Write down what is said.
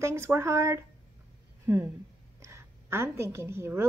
Things were hard? I'm thinking he really